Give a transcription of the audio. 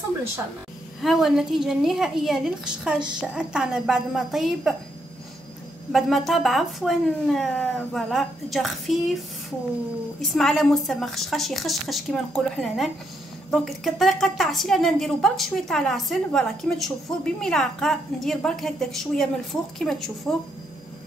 ان شاء الله. ها هو النتيجة النهائية للخشخاش تاعنا بعد ما طيب، بعد ما طاب عفوا. Voilà، جا خفيف واسم على مسمى خشخاش يخشخش كيما نقولوا حنا هنا. Donc كطريقه التعسيل أنا نديرو برك شوية تاع العسل، voilà كيما تشوفوا بملعقة ندير برك هكذاك شوية من الفوق كيما تشوفوا.